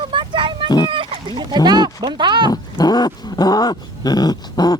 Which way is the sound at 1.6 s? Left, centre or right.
Right.